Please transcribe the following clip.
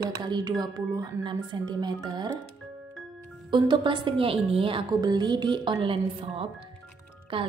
x 26 cm. Untuk plastiknya ini aku beli di online shop.